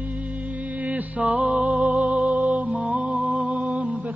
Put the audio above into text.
سامان.